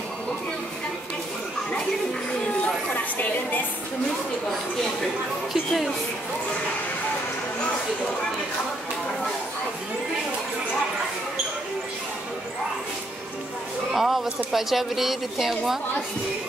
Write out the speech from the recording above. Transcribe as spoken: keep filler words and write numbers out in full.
O que que é isso? Ó, você pode abrir e tem alguma coisa.